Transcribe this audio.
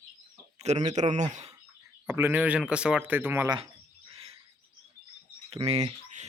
तर मित्रांनो, आपलं नियोजन कसं वाटतंय तुम्हाला? तुम्ही.